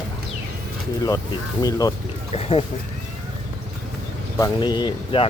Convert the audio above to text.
มีรถอีก มีรถอีก ฝั่งนี้ยาก